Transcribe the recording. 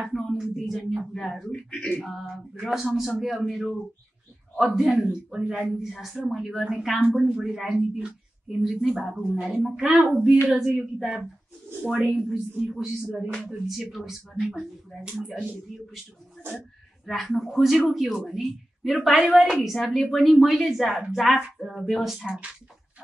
आफ्नो अनुभूतिजन्य कुराहरू र सँगसँगै अब मेरो अध्ययन पनि राजनीतिशास्त्र, मैले गर्ने काम पनि बढी राजनीति केन्द्रित नै भएको हुनाले म कहाँ उभिएर चाहिँ यो किताब पढेँ, बुझ्ने कोसिस गरेँ अथवा विषय प्रवेश गर्ने भन्ने कुरा चाहिँ मैले अलिकति यो पृष्ठभूमिबाट राख्न खोजेको के हो भने मेरो पारिवारिक हिसाबले पनि मैले जात व्यवस्था।